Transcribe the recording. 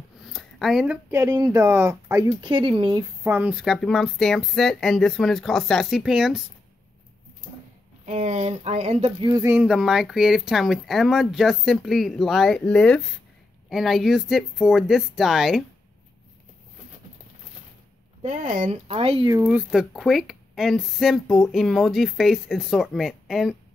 I end up getting the Are You Kidding Me from Scrappy Mom stamp set, and this one is called Sassy Pants. And I end up using the My Creative Time with Emma, Just Simply Live, and I used it for this die. Then I used the Quick and Simple Emoji Face Assortment, and